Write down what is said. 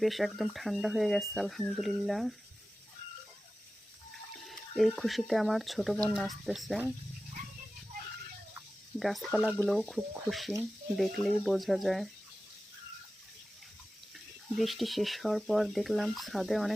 বেশ একদম ঠান্ডা হয়ে গেছে আলহামদুলিল্লাহ। এই খুশিতে আমার ছোট বোন নাচতেছে। গাছপালাগুলোও খুব খুশি, দেখলেই বোঝা যায়। বৃষ্টি শেষ হওয়ার পর দেখলাম ছাদে অনেক।